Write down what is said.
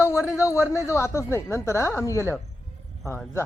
वर नाही जाऊ, वर नाही जाऊ, आताच नाही, नंतर. हा, आम्ही गेल्यावर. हा, जा.